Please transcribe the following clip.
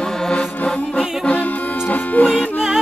Only when first we met.